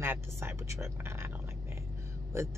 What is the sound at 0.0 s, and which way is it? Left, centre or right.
Speech, right.